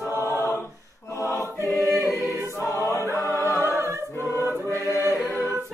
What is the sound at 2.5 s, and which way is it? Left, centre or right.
Choir, left.